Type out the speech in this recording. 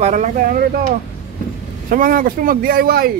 Para lang tayo ano rito. Sa mga gusto mag-DIY.